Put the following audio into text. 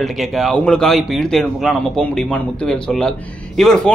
கேட்க அவங்களுக்காக இப்போ இழுத்து எடுப்புக்கெல்லாம் நம்ம போக முடியுமான்னு முத்துவேல் சொல்ல இவர்.